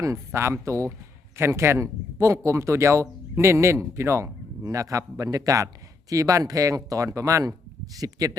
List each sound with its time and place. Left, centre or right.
0.3 s speech: right
4.6 s speech: right